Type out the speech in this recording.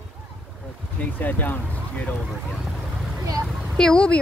Let's chase that down and get over again. Yeah. Here, we'll be